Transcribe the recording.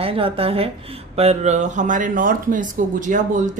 जाता है, पर हमारे नॉर्थ में इसको गुजिया बोलते।